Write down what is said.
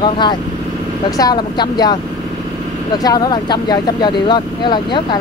Con thay. Đợt sau là 100 giờ, đợt sau nữa là 100 giờ, 100 giờ đều lên, nghĩa là nhớt này.